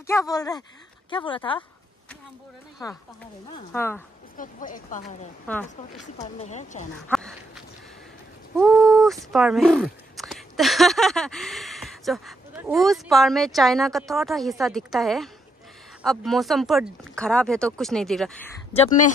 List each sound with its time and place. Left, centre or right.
0.0 s speech: centre
3.5 s speech: centre
4.4 s speech: left
5.5 s speech: centre; by 6.8 s left
7.1 s speech: centre
8.5 s a sound: centre
8.8 s speech: centre
18.8 s speech: left